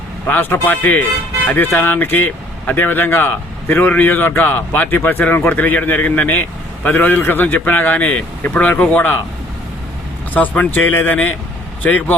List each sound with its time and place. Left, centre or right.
0.3 s speech: left
10.3 s speech: left